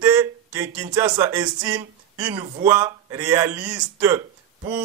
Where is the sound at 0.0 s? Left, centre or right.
Centre.